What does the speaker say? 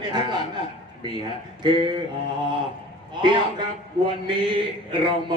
ข้างหลังอ่ะ มีฮะคือ อ๋อ พี่น้องครับวันนี้เรามา